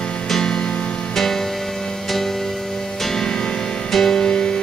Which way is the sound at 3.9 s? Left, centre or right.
Centre.